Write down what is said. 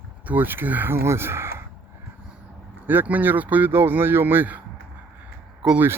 Точки. Ось. Як мені розповідав знайомий колишній.